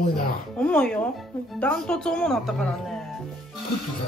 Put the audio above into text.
重いな。重いよ。ダントツ重なったからね。